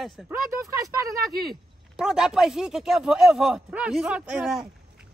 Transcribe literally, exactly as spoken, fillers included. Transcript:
Pronto, eu vou ficar esperando aqui. Pronto, depois fica que eu, vou, eu volto. Pronto, pronto, pronto. Vai.